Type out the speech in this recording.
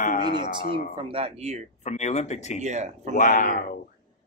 Lithuania team from that year. From the Olympic team? Yeah. From that year.